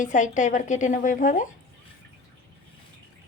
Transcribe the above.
এই সাইডটা এবার কেটে নেবো এভাবে।